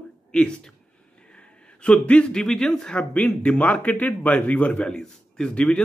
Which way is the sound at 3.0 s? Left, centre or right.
Left.